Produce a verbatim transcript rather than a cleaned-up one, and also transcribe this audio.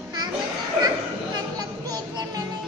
हाँ, मुझे ठंड लगती है, इसलिए मैंने।